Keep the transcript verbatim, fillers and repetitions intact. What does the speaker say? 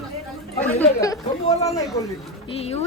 ಈ.